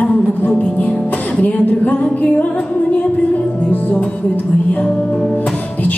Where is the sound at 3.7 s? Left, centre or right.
Left.